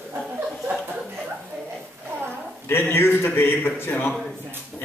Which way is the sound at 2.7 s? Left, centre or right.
Left.